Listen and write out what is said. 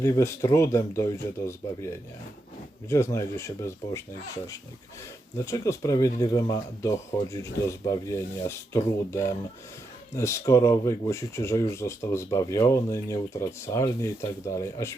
Z trudem dojdzie do zbawienia. Gdzie znajdzie się bezbożny i grzesznik? Dlaczego sprawiedliwy ma dochodzić do zbawienia z trudem, skoro wy głosicie, że już został zbawiony, nieutracalnie i tak dalej, a